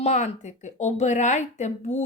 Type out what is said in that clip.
Романтики, обирайте.